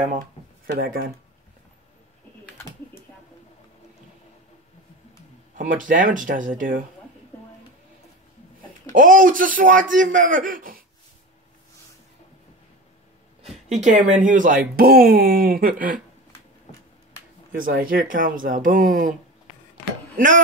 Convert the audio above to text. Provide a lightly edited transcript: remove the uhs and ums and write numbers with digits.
Ammo for that gun. How much damage does it do? Oh, it's a SWAT team member! He came in, he was like, boom! He was like, here comes the boom. No!